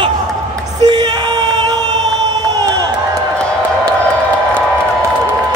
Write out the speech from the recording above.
Seattle!